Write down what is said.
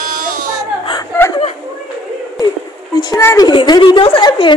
你去哪里？你都在那边。